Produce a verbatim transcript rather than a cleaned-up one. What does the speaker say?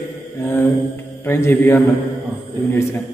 Train ചെയ്യിപ്പിക്കാറുണ്ട് ജൂനിയേഴ്സിനെ.